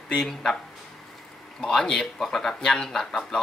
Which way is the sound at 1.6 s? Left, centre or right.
Centre.